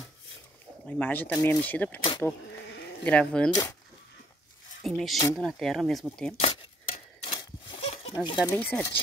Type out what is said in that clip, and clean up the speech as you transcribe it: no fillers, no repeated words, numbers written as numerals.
A imagem tá meio mexida porque eu tô gravando e mexendo na terra ao mesmo tempo. Mas dá bem certinho.